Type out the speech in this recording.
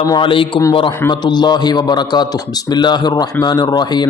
അലൈക്കും വറഹ്മത്തുള്ളാഹി വബറകാതുഹു. ബിസ്മില്ലാഹിർ റഹ്മാനിർ റഹീം.